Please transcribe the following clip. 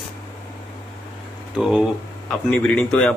तो अपनी ब्रीडिंग तो यहाँ।